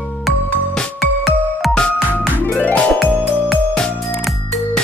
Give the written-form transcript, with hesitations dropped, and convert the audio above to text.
(no speech)